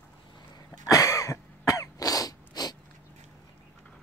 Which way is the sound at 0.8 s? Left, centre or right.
Left.